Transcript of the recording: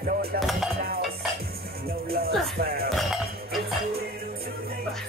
No love lost, no love found.